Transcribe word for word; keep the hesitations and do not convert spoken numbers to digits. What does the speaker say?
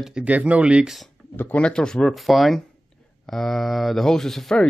It gave no leaks. The connectors work fine. Uh, the hose is a very